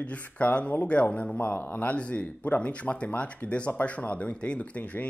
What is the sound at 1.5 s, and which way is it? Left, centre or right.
Speech, left.